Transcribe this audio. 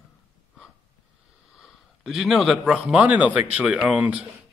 Did you know that Rachmaninoff actually owned